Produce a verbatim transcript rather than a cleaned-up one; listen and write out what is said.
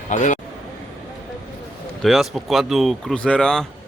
Ale to ja z pokładu cruisera.